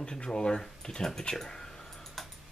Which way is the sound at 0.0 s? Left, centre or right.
Left.